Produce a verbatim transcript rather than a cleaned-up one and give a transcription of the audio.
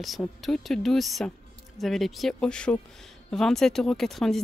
Elles sont toutes douces. Vous avez les pieds au chaud. vingt-sept euros quatre-vingt-dix-neuf.